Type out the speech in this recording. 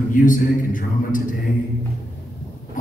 Music and drama today.